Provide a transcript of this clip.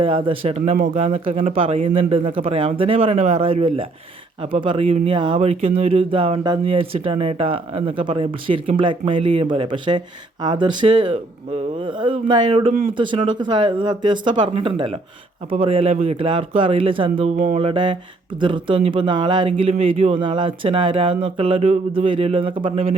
ആദർശേട്ടന്റെ മുഖമെന്നൊക്കെ അങ്ങനെ പറയുന്നുണ്ട് എന്നൊക്കെ പറയാം. അവൻ തന്നെ പറയണത്, വേറെ ആരുമല്ല. അപ്പോൾ പറയും ഇനി ആ വഴിക്കൊന്നും ഒരു ഇതാവണ്ടെന്ന് വിചാരിച്ചിട്ടാണ് ഏട്ടാ എന്നൊക്കെ പറയും. ശരിക്കും ബ്ലാക്ക് മെയിൽ ചെയ്യും പോലെ. പക്ഷേ ആദർശ് നയനോടും മുത്തശ്ശനോടൊക്കെ സത്യാവസ്ഥ പറഞ്ഞിട്ടുണ്ടല്ലോ. അപ്പോൾ പറയാമല്ലോ വീട്ടിലാർക്കും അറിയില്ല ചന്തു മോളുടെ പിതൃത്വം, ഇനിയിപ്പോൾ നാളെ ആരെങ്കിലും വരുമോ, നാളെ അച്ഛനാരാന്നൊക്കെ ഉള്ളൊരു ഇത് വരുമല്ലോ എന്നൊക്കെ പറഞ്ഞ് ഇവന്.